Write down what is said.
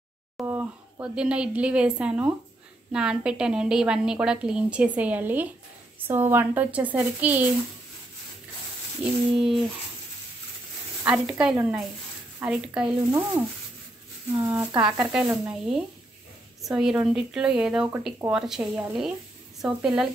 పొద్దున్న ఇడ్లీ వేసాను, నానపెట్టానండి. ఇవన్నీ కూడా క్లీన్ చేసేయాలి. సో వంట వచ్చేసరికి ఇవి అరటికాయలు ఉన్నాయి, అరటికాయలును కాకరకాయలు ఉన్నాయి. సో ఈ రెండిట్లో ఏదో ఒకటి కూర చేయాలి. సో పిల్లలకి.